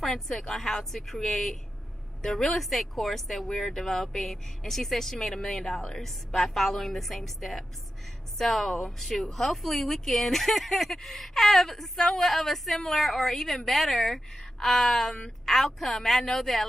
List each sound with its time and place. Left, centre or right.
0.0 s speech: centre